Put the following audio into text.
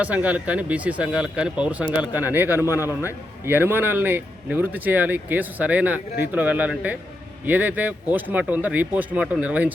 సంఘాలకు కానీ, బీసీ సంఘాలకు కానీ, పౌర సంఘాలకు కానీ అనేక అనుమానాలు ఉన్నాయి. ఈ అనుమానాలని నివృత్తి చేయాలి. కేసు సరైన రీతిలో వెళ్ళాలంటే ఏదైతే పోస్ట్ మార్టం ఉందో రీపోస్ట్ మార్టం నిర్వహించాలి.